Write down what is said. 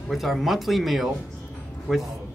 With our monthly meal with